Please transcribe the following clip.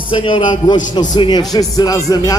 Seniora głośno słynie, wszyscy razem.